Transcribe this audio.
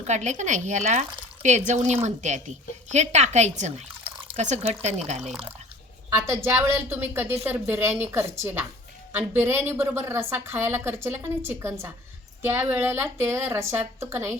काढले का नाही, ह्याला पेजवणी म्हणते ती. हे टाकायचं नाही. कसं घट्ट निघालंय बघा. आता ज्या वेळेला तुम्ही कधी तर बिर्याणी करचेला आणि बिर्याणी बरोबर रसा खायला करचेला का नाही चिकनचा, त्या वेळेला ते रशात का नाही.